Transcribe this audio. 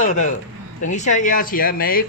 的，等一下压起来每一。